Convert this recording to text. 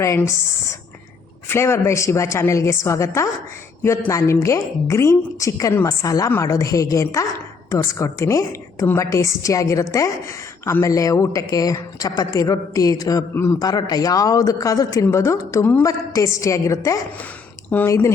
Friends, flavour by Shiva ಚಾನೆಲ್ಗೆ ಸ್ವಾಗತ. ಇವತ್ತು ನಾನು ನಿಮಗೆ ಗ್ರೀನ್ ಚಿಕನ್ ಮಸಾಲ ಮಾಡೋದು ಹೇಗೆ ಅಂತ ತೋರಿಸ್ಕೊಡ್ತೀನಿ. ತುಂಬ ಟೇಸ್ಟಿಯಾಗಿರುತ್ತೆ. ಆಮೇಲೆ ಊಟಕ್ಕೆ ಚಪಾತಿ, ರೊಟ್ಟಿ, ಪರೋಟ ಯಾವುದಕ್ಕಾದರೂ ತಿನ್ಬೋದು. ತುಂಬ ಟೇಸ್ಟಿಯಾಗಿರುತ್ತೆ. ಇದನ್ನು.